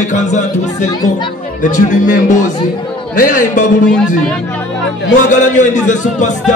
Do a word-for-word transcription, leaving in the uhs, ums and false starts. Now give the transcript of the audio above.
Kanza ntuuseeko ne tunyumya emboozi, naye ayimba bulungi. Mwagala nnyo, ndize superstar.